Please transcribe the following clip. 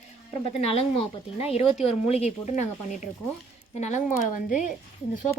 அப்புறம் பார்த்தா நலங்கு மாவு பார்த்திங்கன்னா 21 மூலிகை போட்டு நாங்கள் பண்ணிகிட்ருக்கோம். இந்த நலங்கு மாவை வந்து இந்த சோப்பு.